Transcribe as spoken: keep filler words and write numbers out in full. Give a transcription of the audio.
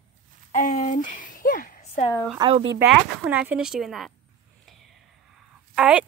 And yeah, so I will be back when I finish doing that. Alright.